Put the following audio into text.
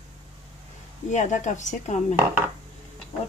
ये आधा कप से कम है। और।